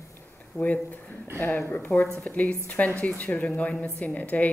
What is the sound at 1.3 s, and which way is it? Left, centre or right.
A woman's voice, left.